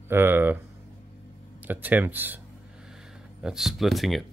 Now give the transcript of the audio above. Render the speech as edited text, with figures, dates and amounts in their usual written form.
attempts at splitting it.